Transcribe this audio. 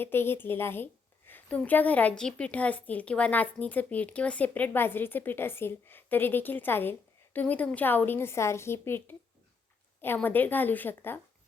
ते घेतलेलं आहे. तुमच्या घरात जी पीठं असतील किंवा नाचणीचं पीठ किंवा सेपरेट बाजरीचं पीठ असेल तरी देखील चालेल. तुम्ही तुमच्या आवडीनुसार ही पीठ यामध्ये घालू शकता.